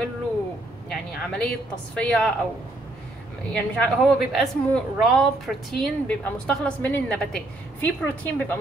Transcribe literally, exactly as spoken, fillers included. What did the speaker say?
له يعني عملية تصفية أو يعني مش عارف، هو بيبقى اسمه raw protein، بيبقى مستخلص من النباتات. في بروتين بيبقى.